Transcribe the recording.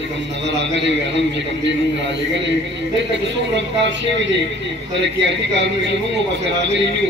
کوم دغه راغلی وي، هغه هم چې کوم دی مونږ رالېږلی وي. دلته چې څومره هم کار شوی دی، ترقیاتي کارونه چې مونږ ورپسې راغلي نه یو.